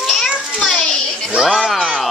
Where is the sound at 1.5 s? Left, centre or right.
Centre.